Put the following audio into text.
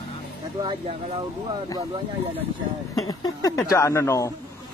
Satu aja, kalau dua, dua-duanya ya nggak bisa. Jangan no.